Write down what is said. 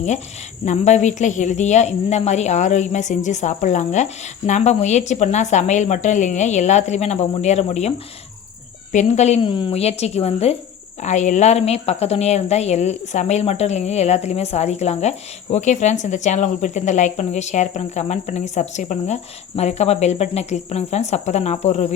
நம்ம வீட்டில் ஹெல்த்தியாக இந்த மாதிரி ஆரோக்கியமாக செஞ்சு சாப்பிட்லாங்க. நம்ம முயற்சி பண்ணால் சமையல் மட்டும் இல்லைங்க, எல்லாத்துலேயுமே நம்ம முன்னேற முடியும். பெண்களின் முயற்சிக்கு வந்து எல்லாருமே பக்கத்துணையாக இருந்தால் சமையல் மட்டும் இல்லைங்க, எல்லாத்துலேயுமே சாதிக்கலாங்க. ஓகே ஃப்ரெண்ட்ஸ், இந்த சேனல் உங்களுக்கு பிடித்திருந்தால் லைக் பண்ணுங்கள், ஷேர் பண்ணுங்கள், கமெண்ட் பண்ணுங்கள், சப்ஸ்கிரைப் பண்ணுங்கள். மறக்காமல் பெல் பட்டனை கிளிக் பண்ணுங்கள் ஃப்ரெண்ட்ஸ். அப்போ தான் நான் போடுற.